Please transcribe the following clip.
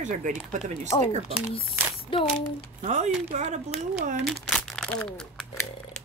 Are good. You can put them in your sticker book. Jeez. No. Oh, you got a blue one. Oh.